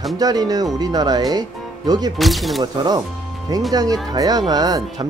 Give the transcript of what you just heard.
잠자리는 우리나라에 여기 보이시는 것처럼 굉장히 다양한